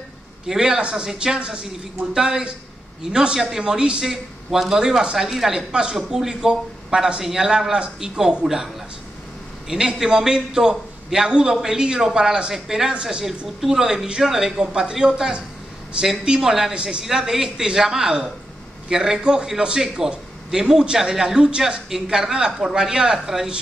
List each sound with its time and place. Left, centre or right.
0.5 s a man's voice: centre
9.7 s a man's voice: centre